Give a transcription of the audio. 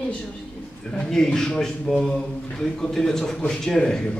Mniejszość, bo tylko tyle co w kościele chyba.